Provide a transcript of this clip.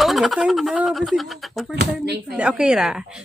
What time na? Basi overtime na. Okay ra.